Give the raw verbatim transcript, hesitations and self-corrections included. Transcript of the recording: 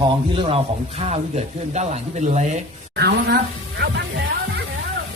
ทองที่เรื่องราวของข้าวที่เกิดขึ้นด้านหลังที่เป็น lake เอาละครับ เอาตั้งแถวตั้งแถว